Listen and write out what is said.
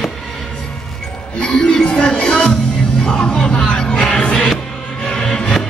It's the.